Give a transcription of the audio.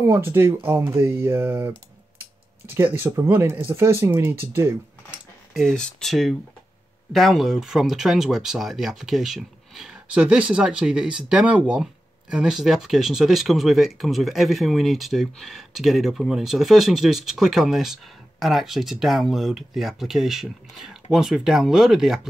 What we want to do on the to get this up and running is the first thing we need to do is to download from the Trenz website the application. So this is actually, it's demo one, and this is the application. So this comes with everything we need to do to get it up and running. So the first thing to do is to click on this and actually to download the application. Once we've downloaded the